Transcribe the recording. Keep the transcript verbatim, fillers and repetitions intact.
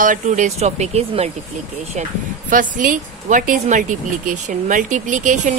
Our today's topic is multiplication. Firstly, what is multiplication? Multiplication.